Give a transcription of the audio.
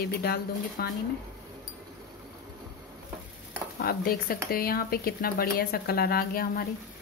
ये भी डाल दूंगी पानी में। आप देख सकते हो यहाँ पे कितना बढ़िया सा कलर आ गया हमारी।